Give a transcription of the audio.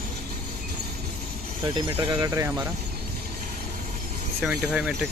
30 metre का gutter है हमारा, 75 मीटर।